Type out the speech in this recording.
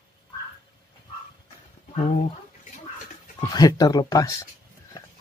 Oh, meter lepas.